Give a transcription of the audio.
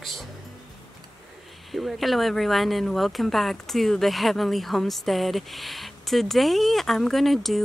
Hello everyone, and welcome back to the Heavenly Homestead. Today I'm gonna do